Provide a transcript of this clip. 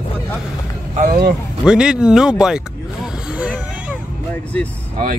I don't know. We need new bike. You know, you make like this. I like.